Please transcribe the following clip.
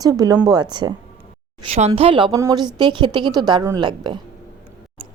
বিলম্ব আছে। সন্ধ্যায় লবণ মরিচ দিয়ে খেতে কিন্তু দারুণ লাগবে।